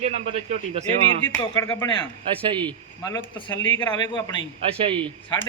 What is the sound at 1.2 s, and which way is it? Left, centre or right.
Speech, centre.